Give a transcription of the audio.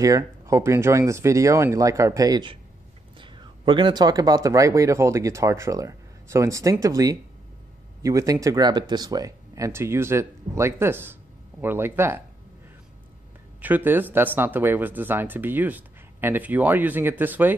Here. Hope you're enjoying this video and you like our page. We're going to talk about the right way to hold a guitar triller. So instinctively, you would think to grab it this way and to use it like this or like that. Truth is, that's not the way it was designed to be used. And if you are using it this way,